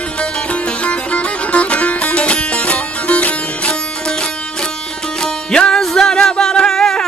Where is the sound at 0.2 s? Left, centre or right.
Left.